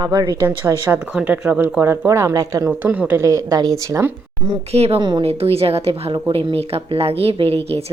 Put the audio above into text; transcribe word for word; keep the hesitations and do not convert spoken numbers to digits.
আবার রিটার্ন ছয় সাত ঘন্টা ট্রাভেল করার পর আমরা একটা নতুন হোটেলে দাঁড়িয়েছিলাম। মুখে এবং মনে দুই জায়গাতে ভালো করে মেকআপ লাগিয়ে বেরিয়ে গিয়েছিলাম।